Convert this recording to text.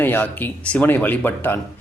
ஆக்கி சிவனை வழிபட்டான்.